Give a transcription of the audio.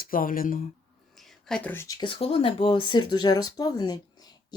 Сплавленого. Хай трошечки схолоне, бо сир дуже розплавлений.